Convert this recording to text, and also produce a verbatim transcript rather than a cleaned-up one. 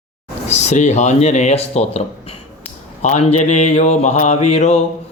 శ్రీ ఆంజనేయ స్తోత్రం. ఆంజనేయో మహావీరో.